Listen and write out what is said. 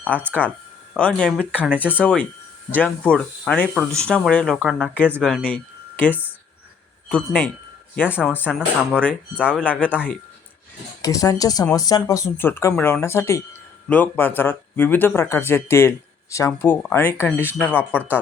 आजकाल अनियमित खाण्याच्या सवयी, जंक फूड आणि प्रदूषणामुळे लोकांना केस गळणे, केस तुटणे या समस्यांना सामोरे जावे लागत आहे. केसांच्या समस्यांपासून सुटका मिळवण्यासाठी लोक बाजारात विविध प्रकारचे तेल, शॅम्पू आणि कंडिशनर वापरतात.